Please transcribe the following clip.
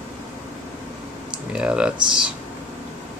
Yeah, that's